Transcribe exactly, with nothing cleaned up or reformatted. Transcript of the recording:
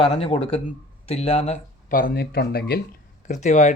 പറഞ്ഞു കൊടുക്കത്തില്ല എന്ന് പറഞ്ഞിട്ടുണ്ടെങ്കിൽ കൃത്യമായിട്ട്.